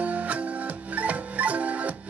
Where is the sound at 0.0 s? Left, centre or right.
Right.